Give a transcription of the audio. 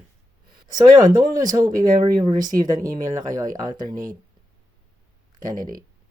So yun, don't lose hope if ever you've received an email na kayo ay alternate candidate.